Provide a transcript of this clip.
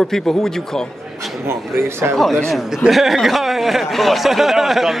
People, who would you call? Come on, please. I'm calling him. Of course, I knew that was coming.